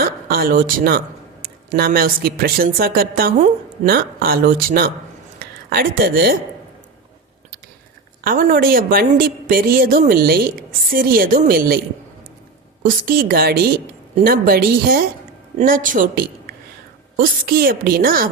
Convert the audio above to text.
आलोचना। ना मैं उसकी प्रशंसा करता हूँ ना आलोचना। அடுத்தது, அவனுடைய வண்டி பெரியதும் இல்லை சிறியதும் இல்லை. உஸ்கி காடி ந படி ஹ ந சோட்டி. உஸ்கி அப்படின்னா.